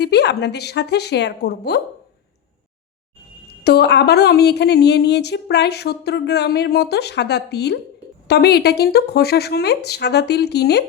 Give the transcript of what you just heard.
আপনাদের সাথে শেয়ার করব। তো আবারও আমি এখানে নিয়ে নিয়েছি প্রায় 70 গ্রামের মতো সাদা তিল। তবে এটা কিন্তু খোসা সমেত সাদা তিল কিনে।